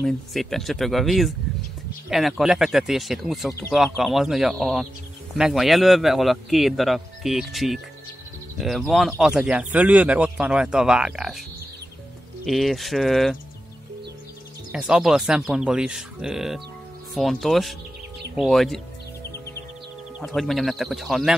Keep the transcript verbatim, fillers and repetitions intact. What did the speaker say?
Mint szépen csöpög a víz. Ennek a lefektetését úgy szoktuk alkalmazni, hogy a, a meg van jelölve, ahol a két darab kék csík van, az legyen fölül, mert ott van rajta a vágás. És ez abból a szempontból is fontos, hogy hát hogy mondjam nektek, hogy ha nem